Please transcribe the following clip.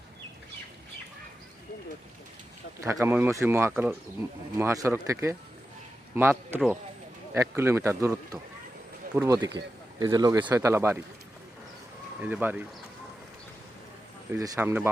ঢাকা ময়মনসিংহ মহাসড়ক থেকে মাত্র 1 কিলোমিটার দূরত্ব পূর্ব দিকে। এই যে লোকের ছয়তলা বাড়ি, এই যে বাড়ি, এই যে সামনে।